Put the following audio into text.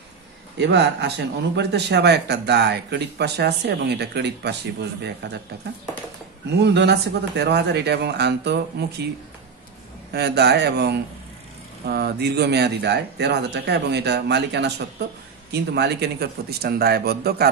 এবার আসেন অনুপারিত সেবা একটা দায় ক্রেডিট পাশে আছে এবং এটা ক্রেডিট পাশে বসবে 1000 টাকা। মূলধন আছে কত? 13,000। এটা এবং আন্তঃমুখী দায় এবং দীর্ঘমেয়াদী দায় 13,000 টাকা এবং এটা মালিকানা সত্ত্ব, কিন্তু মালিকের নিকট প্রতিষ্ঠান দায়বদ্ধ।